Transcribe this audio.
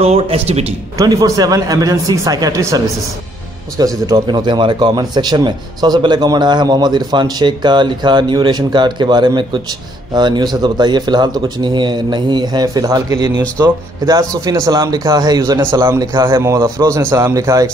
Road, STBT, 24/7 emergency psychiatry services. उसके बाद सीधे ड्रॉप इन होते हैं हमारे कमेंट सेक्शन में। सबसे पहले कमेंट आया है मोहम्मद इरफान शेख का, लिखा new ration card के बारे में कुछ न्यूज़ है तो बताइए। फिलहाल तो कुछ नहीं है फिलहाल के लिए न्यूज़ तो। हिदायत सूफ़ी ने सलाम लिखा है, यूज़र ने सलाम लिखा है, मोहम्मद अफरोज़ ने सलाम लिखा है।